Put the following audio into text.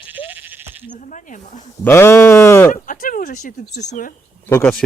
No chyba nie ma. Be! A czemu żeście tu przyszły? Pokaż się.